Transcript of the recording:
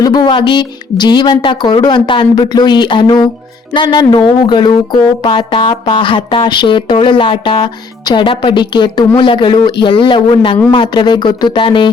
ಸುಲಭವಾಗಿ ಜೀವಂತ ಕೊರಡು ಅಂತ ಅಂದ್ಬಿಟ್ಲು ಈ ಅನು. ನನ್ನ ನೋವುಗಳು, ಕೋಪ, ತಾಪ, ಹತಾಶೆ, ತೊಳಲಾಟ, ಚಡಪಡಿಕೆ, ತುಮುಲಗಳು ಎಲ್ಲವೂ ನಂಗೆ ಮಾತ್ರವೇ ಗೊತ್ತು ತಾನೆ.